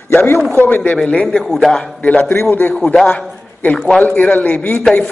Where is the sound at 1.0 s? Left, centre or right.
Centre.